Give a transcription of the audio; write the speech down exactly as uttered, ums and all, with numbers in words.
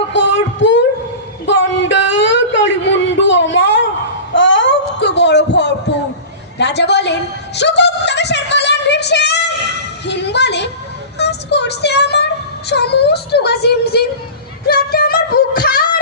কর্পূর গন্ডে তালিমুন্ডু আমার আজকে বড় ভরপুর। রাজা বলেন, শুকুক তবে শের কল্যাণ ভীমসেন। ভীম বলে, আজ করছে আমার সমস্ত গা ঝিমঝিম, রাতে আমার বুক।